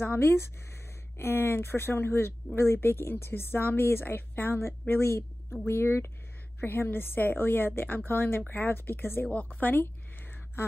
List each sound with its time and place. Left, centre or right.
0.0 s speech: left